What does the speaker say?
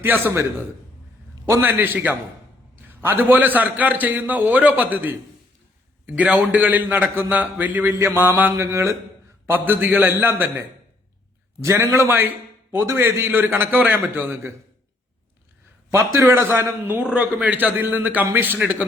വ്യത്യാസം വരുന്നത്? ഒന്ന് അന്വേഷിക്കാമോ? അതുപോലെ സർക്കാർ ചെയ്യുന്ന ഓരോ പദ്ധതിയും, ഗ്രൗണ്ടുകളിൽ നടക്കുന്ന വലിയ വലിയ മാമാങ്കങ്ങൾ, പദ്ധതികളെല്ലാം തന്നെ ജനങ്ങളുമായി പൊതുവേദിയിൽ ഒരു കണക്ക് പറയാൻ പറ്റുമോ നിങ്ങൾക്ക്? 10 രൂപയുടെ സാധനം 100 രൂപക്ക് മേടിച്ച് അതിൽ നിന്ന് കമ്മീഷൻ എടുക്കുന്ന.